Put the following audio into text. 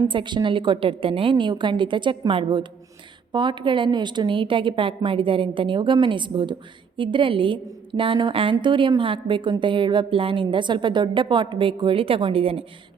ಸೆಕ್ಷನಲ್ಲಿ ಕೊಟ್ಟಿರ್ತೇನೆ, ನೀವು ಖಂಡಿತ ಚೆಕ್ ಮಾಡ್ಬೋದು. ಪಾಟ್ಗಳನ್ನು ಎಷ್ಟು ನೀಟಾಗಿ ಪ್ಯಾಕ್ ಮಾಡಿದ್ದಾರೆ ಅಂತ ನೀವು ಗಮನಿಸ್ಬೋದು. ಇದರಲ್ಲಿ ನಾನು ಆ್ಯಂಥೂರಿಯಂ ಹಾಕಬೇಕು ಅಂತ ಹೇಳುವ ಪ್ಲ್ಯಾನಿಂದ ಸ್ವಲ್ಪ ದೊಡ್ಡ ಪಾಟ್ ಬೇಕು ಹೇಳಿ ತಗೊಂಡಿದ್ದೇನೆ.